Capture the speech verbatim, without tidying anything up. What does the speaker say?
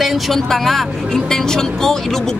Intention tanga, intention ko ilubog.